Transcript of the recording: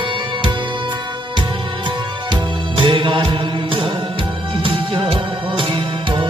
내가 준 걸 잊어버린.